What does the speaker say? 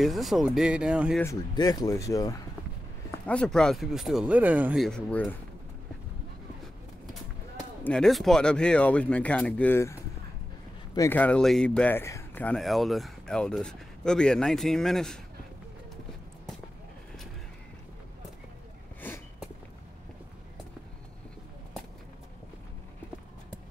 Is this so dead down here? It's ridiculous, yo. I'm surprised people still live down here for real. Now this part up here always been kind of good. Been kind of laid back, kind of elders. We'll be at 19 minutes.